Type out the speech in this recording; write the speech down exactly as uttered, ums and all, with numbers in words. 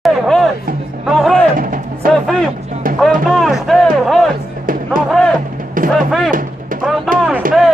Hoți! Nu vrem să fim conduși de hoți! Nu vrem să fim conduși de